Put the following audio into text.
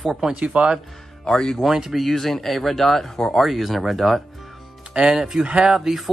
4.25, are you going to be using a red dot, or are you using a red dot? And if you have the